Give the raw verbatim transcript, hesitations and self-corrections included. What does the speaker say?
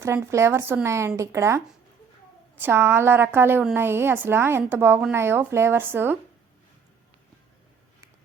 Different flavours ఉన్నాయండి ఇక్కడ. చాలా రకాలే ఉన్నాయి. అసలు ఎంత బాగున్నాయో ఫ్లేవర్స్.